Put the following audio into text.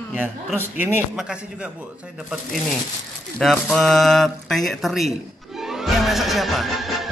Ya, terus ini makasih juga Bu, saya dapat ini, dapat peyek teri. Yang masak siapa?